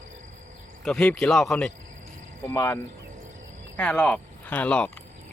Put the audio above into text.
กระพริบกี่รอบครับนี่ ประมาณ 5 รอบ 5 รอบ